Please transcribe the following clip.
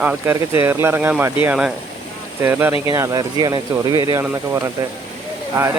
ആൾക്കാർക്ക് ചേറിലിറങ്ങാൻ മടിയാണ്, ചേറിലിറങ്ങിക്കഴിഞ്ഞാൽ അലർജിയാണ്, ചൊറി വരികയാണെന്നൊക്കെ പറഞ്ഞിട്ട് ആരും.